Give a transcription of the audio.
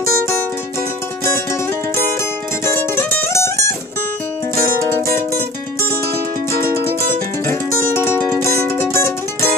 (no speech)